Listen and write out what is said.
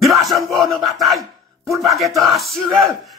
Li pa janm voye w nan batay pou l pa gentan asire l.